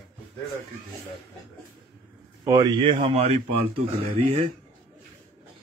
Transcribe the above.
और ये हमारी पालतू गिलहरी है।